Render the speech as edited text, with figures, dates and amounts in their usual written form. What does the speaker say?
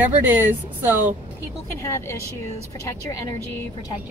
Whatever it is. So people can have issues. Protect your energy, protect